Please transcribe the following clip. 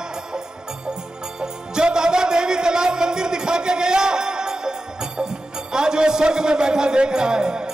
जो दादा देवी तालाब मंदिर दिखा के गया, आज वो स्वर्ग में बैठा देख रहा है।